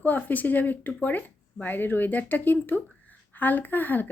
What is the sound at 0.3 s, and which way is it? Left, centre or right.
Speech, left.